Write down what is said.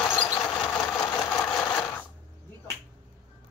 Dito.